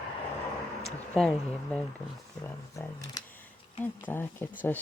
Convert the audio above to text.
З Бельгії, Бельгію, з Бельгії. І так, і це.